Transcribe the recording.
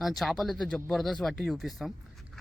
చేపలు అయితే జబర్దస్త్ పట్టి చూపిస్తాం.